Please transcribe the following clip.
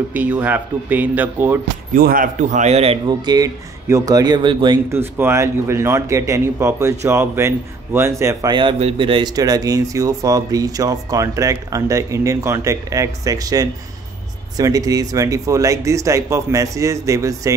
Rupee you have to pay in the court, you have to hire advocate, your career will going to spoil, you will not get any proper job when once FIR will be registered against you for breach of contract under Indian Contract Act section 73, 74. Like this type of messages they will send.